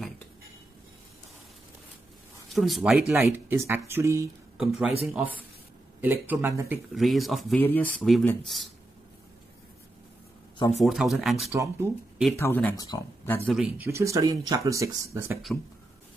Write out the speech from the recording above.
Light. Students, white light is actually comprising of electromagnetic rays of various wavelengths from 4000 angstrom to 8000 angstrom. That's the range, which we'll study in chapter 6, the spectrum.